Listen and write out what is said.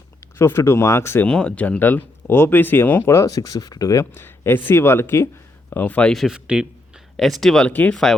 652 marks ఏమో general, OBC ఏమో కూడా 652, ఎస్సీ వాళ్ళకి 550, ఎస్టీ వాళ్ళకి 5.